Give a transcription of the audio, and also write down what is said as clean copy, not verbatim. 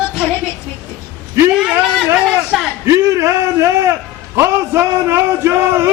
Talep etmektir. Değerli arkadaşlar, Direne kazanacağız.